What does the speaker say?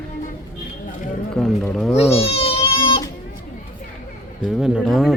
കണ്ടോടാ, എന്നടാ.